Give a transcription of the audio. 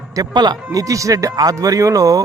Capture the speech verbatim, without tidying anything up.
తిప్పల నితీష్ రెడ్డి ఆధ్వర్యంలో.